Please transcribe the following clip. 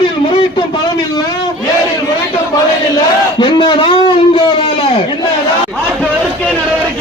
முறையிட்டும் பலன் இல்ல. நேரில் முறையிட்டும் பலன் இல்ல. என்னதான் உங்க வேலை? என்னதான் மாற்றுவதற்கு நடவடிக்கை.